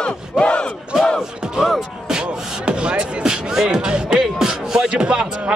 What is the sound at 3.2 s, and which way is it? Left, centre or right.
Music, centre.